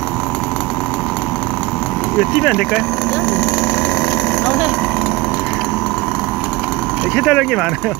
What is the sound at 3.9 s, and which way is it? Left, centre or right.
Vehicle, left.